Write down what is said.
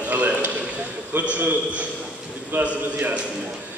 Але хочу від вас роз'яснення.